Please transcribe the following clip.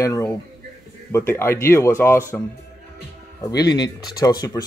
General, but the idea was awesome. I really need to tell Super.